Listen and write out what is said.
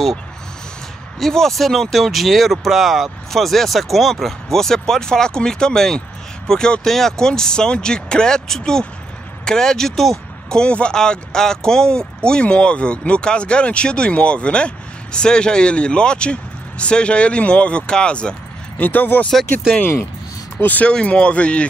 E você não tem o dinheiro para fazer essa compra, você pode falar comigo também, porque eu tenho a condição de crédito com o imóvel, no caso, garantia do imóvel, né? Seja ele lote, seja ele imóvel, casa. Então você que tem o seu imóvel aí,